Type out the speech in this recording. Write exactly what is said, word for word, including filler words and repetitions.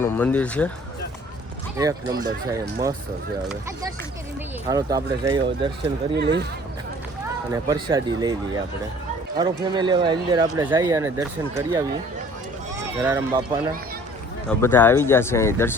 મંદિર છે, એક નંબર છે અહીંયા, મસ્ત છે. હવે હાલો તો આપણે જઈએ, હવે દર્શન કરી લઈએ અને પ્રસાદી લઈ લઈએ આપણે. સારું ફેમિલી, હવે અંદર આપણે જઈએ અને દર્શન કરી આવીએ જલારામ બાપાના. તો બધા આવી ગયા છે અહીં દર્શન.